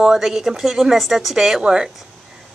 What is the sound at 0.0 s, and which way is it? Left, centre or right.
A woman's voice, centre.